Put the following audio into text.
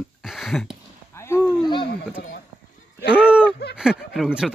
Rongjrot.